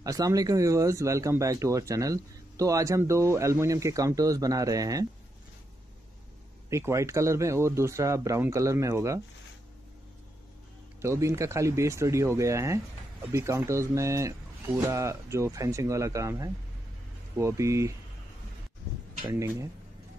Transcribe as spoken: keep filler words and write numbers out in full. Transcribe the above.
अस्सलाम वालेकुम viewers, welcome back to our channel। तो आज हम दो एल्युमिनियम के काउंटर्स बना रहे हैं, एक वाइट कलर में और दूसरा ब्राउन कलर में होगा। तो अभी इनका खाली बेस रेडी हो गया है। अभी काउंटर्स में पूरा जो फेंसिंग वाला काम है वो अभी पेंडिंग है।